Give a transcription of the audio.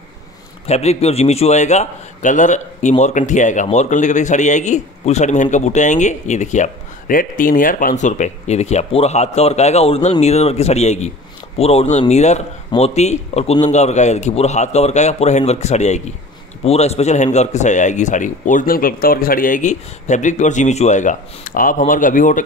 Fabric pure Jimmy Choo आएगा, colour ये मोरकंठी आएगा, मोरकंठी कलर की साड़ी आएगी, पूरी साड़ी में हैंड का बूटे आएंगे। ये देखिए आप, रेट 3500 रुपये। ये देखिए आप, पूरा हाथ का वर्क आएगा, original mirror work की साड़ी आएगी, पूरा ओरिजिनल मिरर, मोती और कुंदन का वर्क आएगा। देखिए पूरा हाथ का वर्क आएगा, पूरा हैंड वर्क की साड़ी आएगी, पूरा स्पेशल हैंड का वर्क की साड़ी आएगी साड़ी, ओरिजिनल कलकत्ता वर्क की साड़ी आएगी, फैब्रिक प्योर जिमीचू आएगा। आप हमारे अभी ऑर्डर।